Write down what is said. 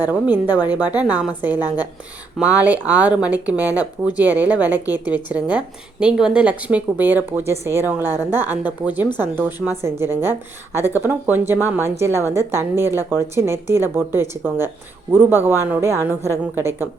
தடவும் இந்த வழிபாட்டை நாம் செய்யலாங்க. மாலை 6 மணிக்கு மேலே பூஜை அறையில் விளக்கேற்றி வச்சுருங்க. நீங்கள் வந்து லக்ஷ்மி குபேர பூஜை செய்கிறவங்களா இருந்தால் அந்த பூஜையும் சந்தோஷமாக செஞ்சுருங்க. அதுக்கப்புறம் கொஞ்சமாக மஞ்சளை வந்து தண்ணீரில் குழச்சி நெத்தியில் போட்டு வச்சுக்கோங்க. குரு பகவானுடைய அனுகிரகம் கிடைக்கும்.